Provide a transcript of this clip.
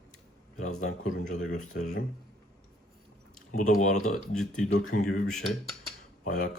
Birazdan kurunca da gösteririm. Bu da bu arada ciddi döküm gibi bir şey. Bayağı.